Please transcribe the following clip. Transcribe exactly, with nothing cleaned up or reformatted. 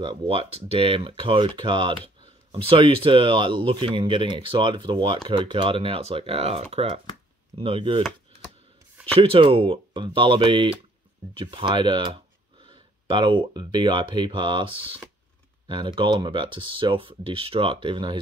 That white damn code card. I'm so used to like looking and getting excited for the white code card, and now it's like, ah, oh, crap. No good. Chuto, Vullaby, Jupiter, Battle V I P Pass, and a Golem about to self-destruct, even though he's